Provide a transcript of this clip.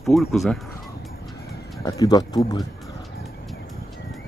Públicos, né? Aqui do Atuba.